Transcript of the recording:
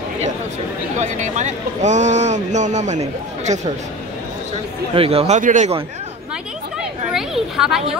Yeah. You want your name on it? No, not my name. Just hers. There you go. How's your day going? My day's going great. How about yours?